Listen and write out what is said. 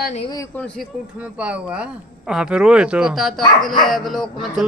नहीं भाई कौन सी कूठ में पाओगा। हाँ, फिर वो है तो। पता तो अगले ब्लॉग में। तो।